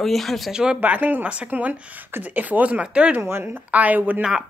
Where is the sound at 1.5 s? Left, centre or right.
Right.